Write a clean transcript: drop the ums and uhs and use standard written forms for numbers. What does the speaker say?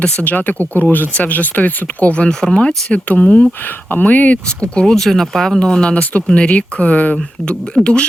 Саджати кукурузу. Це вже 100% інформація, тому ми з кукурудзою, напевно, на наступний рік дуже.